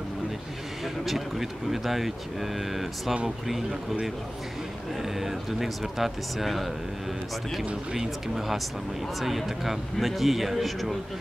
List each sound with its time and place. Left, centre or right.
1.0 s speech: centre
5.0 s speech: centre
7.9 s speech: centre